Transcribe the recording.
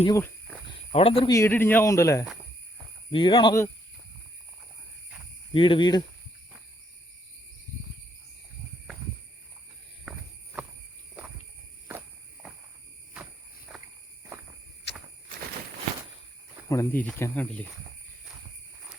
അവിടെ എന്തൊരു വീട് ഇടിഞ്ഞാവുണ്ടല്ലേ? വീടാണോ അത്? വീട് വീട്. ഇവിടെ എന്ത് ഇരിക്കാൻ കണ്ടില്ലേ?